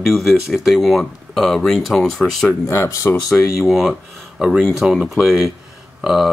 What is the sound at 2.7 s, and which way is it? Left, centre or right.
Speech, left.